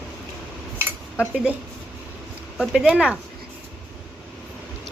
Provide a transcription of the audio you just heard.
पप्पी दे, पप्पी दे ना.